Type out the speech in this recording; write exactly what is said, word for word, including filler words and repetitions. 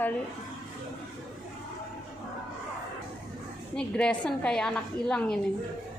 Kali. Ini Grayson kayak anak hilang ini.